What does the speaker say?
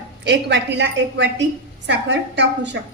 एक वाटीला एक वाटी साखर टाकू शकता.